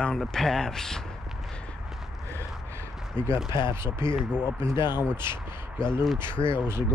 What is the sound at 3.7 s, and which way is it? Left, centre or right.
Speech, right.